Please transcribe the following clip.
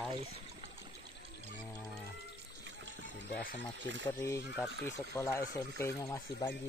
Guys. Nah, sudah semakin kering, tapi sekolah SMP-nya masih banjir.